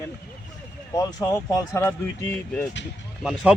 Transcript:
ফল সহ ফল ছাড়া দুইটি মানে সব।